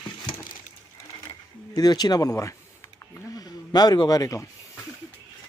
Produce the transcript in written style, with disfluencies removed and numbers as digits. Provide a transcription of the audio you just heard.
இது வச்சு என்ன பண்ண போகிறேன்? மேவரிக் உட்கார வைக்கலாம்.